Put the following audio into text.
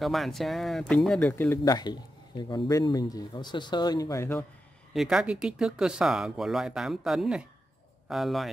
Các bạn sẽ tính ra được cái lực đẩy. Thì còn bên mình chỉ có sơ sơ như vậy thôi. Thì các cái kích thước cơ sở của loại 8 tấn này, loại.